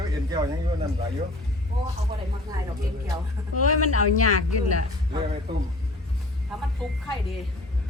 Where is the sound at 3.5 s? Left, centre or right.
Left.